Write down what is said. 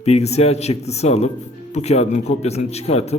bilgisayar çıktısı alıp bu kağıdın kopyasını çıkartıp